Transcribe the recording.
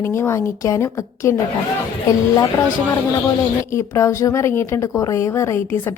വാങ്ങിക്കാനും ഒക്കെ ഉണ്ട് കേട്ടോ. എല്ലാ പ്രാവശ്യവും ഇറങ്ങുന്ന പോലെ തന്നെ ഈ പ്രാവശ്യവും ഇറങ്ങിയിട്ടുണ്ട് കുറേ വെറൈറ്റീസ്.